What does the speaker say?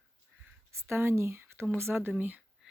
стані, в тому задумі.